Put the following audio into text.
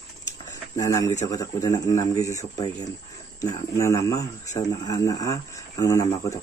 Na·a namgijako dakode nang·na namgija sokbaigen. Na·a namasa na·a angna namako.